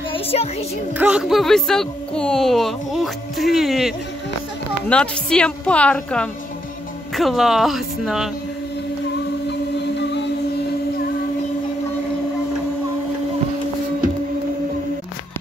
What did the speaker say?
Я еще хочу. Как мы высоко! Ух ты! Над всем парком! Классно!